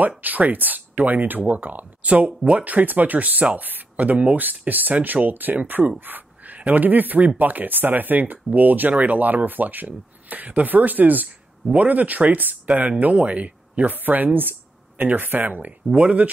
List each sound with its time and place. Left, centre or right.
0.2 s speech: right
15.9 s speech: right